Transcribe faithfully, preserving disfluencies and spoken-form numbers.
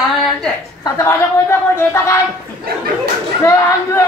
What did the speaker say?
නැද්ද? සතපාද කොයිද කොයි ඩේටා කාඩ් මේ ආණ්ඩුවේ.